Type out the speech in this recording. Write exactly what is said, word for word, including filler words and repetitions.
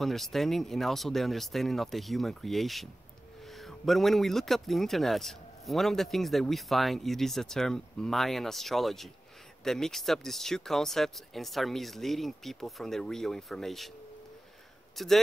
Understanding and also the understanding of the human creation. But when we look up the internet, one of the things that we find it is the term Mayan astrology that mixed up these two concepts and start misleading people from the real information. Today,